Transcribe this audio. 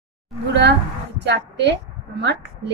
বন্ধুরা, এই চারটে আমার।